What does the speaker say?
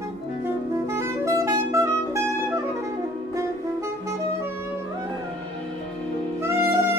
(no speech)